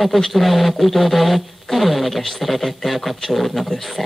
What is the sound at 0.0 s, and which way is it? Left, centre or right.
Speech, centre.